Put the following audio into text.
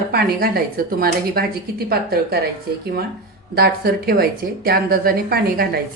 पाणी घालायचं. तुम्हाला ही भाजी किती पातळ करायची किंवा दाटसर ठेवायचे त्या अंदाजाने पाणी घालायचं.